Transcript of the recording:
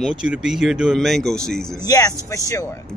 Want you to be here during mango season. Yes, for sure.